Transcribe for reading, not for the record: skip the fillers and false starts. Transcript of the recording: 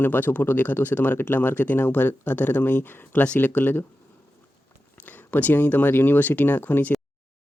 પાછો ફોટો દેખાતો હશે. તમારા કેટલા માર્ક છે તેના ઉપર આધારે તમે અહીં ક્લાસ સિલેક્ટ કરી લેજો. પછી અહીં તમારી યુનિવર્સિટી નાખવાની છે.